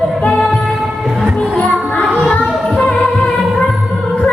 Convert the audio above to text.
แก ไม่อยากให้ลอยแค่ครั้ง